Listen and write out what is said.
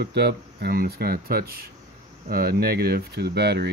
Hooked up, and I'm just going to touch negative to the battery.